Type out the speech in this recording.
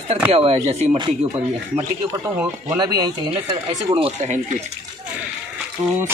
किया हुआ है जैसे मट्टी के ऊपर, ये मट्टी के ऊपर तो होना भी यही चाहिए ना सर, ऐसे गुणवत्ता है इनकी। तो।